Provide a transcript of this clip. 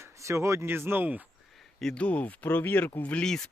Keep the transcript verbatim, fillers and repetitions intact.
Сьогодні знову йду в провірку в ліс.